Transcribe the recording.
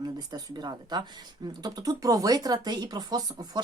Не дасте собі ради. Та? Тобто тут про витрати і про форс.